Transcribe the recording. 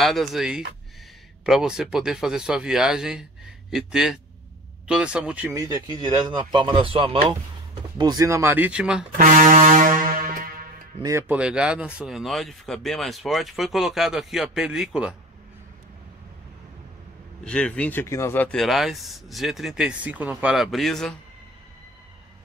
Aí para você poder fazer sua viagem e ter toda essa multimídia aqui direto na palma da sua mão. Buzina marítima, meia polegada, solenoide, fica bem mais forte. Foi colocado aqui a película G20 aqui nas laterais, G35 no para-brisa.